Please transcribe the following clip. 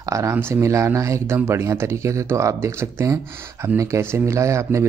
आराम से मिलाना है एकदम बढ़िया तरीके से। तो आप देख सकते हैं हमने कैसे मिलाया, आपने।